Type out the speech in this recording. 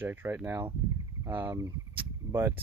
Right now, but